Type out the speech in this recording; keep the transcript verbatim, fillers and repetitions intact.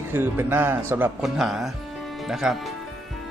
คือเป็นหน้าสำหรับค้นหา นะครับ